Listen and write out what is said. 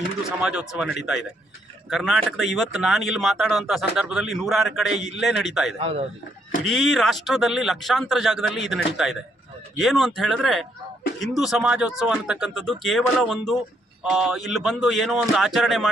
ಹಿಂದೂ ಸಮಾಜೋತ್ಸವ ನಡೀತಾ ಇದೆ. ಕರ್ನಾಟಕದ ಇವತ್ತು ನಾನು ಇಲ್ಲಿ ಮಾತಾಡುವಂಥ ಸಂದರ್ಭದಲ್ಲಿ ನೂರಾರು ಕಡೆ ಇಲ್ಲೇ ನಡೀತಾ ಇದೆ. ಇಡೀ ರಾಷ್ಟ್ರದಲ್ಲಿ ಲಕ್ಷಾಂತರ ಜಾಗದಲ್ಲಿ ಇದು ನಡೀತಾ ಇದೆ. ಏನು ಅಂತ ಹೇಳಿದ್ರೆ, ಹಿಂದೂ ಸಮಾಜೋತ್ಸವ ಅನ್ನತಕ್ಕಂಥದ್ದು ಕೇವಲ ಒಂದು ಇಲ್ಲಿ ಬಂದು ಏನೋ ಒಂದು ಆಚರಣೆ ಮಾಡಿ.